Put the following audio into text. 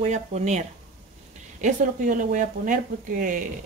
Voy a poner. Eso es lo que yo le voy a poner porque